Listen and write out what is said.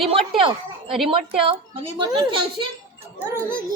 Remote ठेव, remote ठेव. Remote ठेवशील.